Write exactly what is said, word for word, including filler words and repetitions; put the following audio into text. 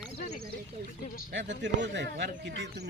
नाही, आता ते रोज आहे फार किती तुम्ही.